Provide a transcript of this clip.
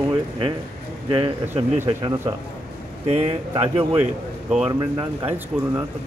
हें जें assembly session आसा तें ताजे वयर गव्हर्मेंटान कांयच करूं ना.